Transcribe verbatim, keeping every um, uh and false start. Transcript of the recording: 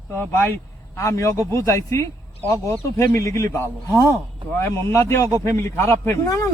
তো ভাই, আমি অগো বুঝাইছি, অগো তো ফ্যামিলি গুলি ভালো। হ্যাঁ। তো এমন না দিয়ে অগো ফ্যামিলি খারাপ ফ্যামিলি। না না।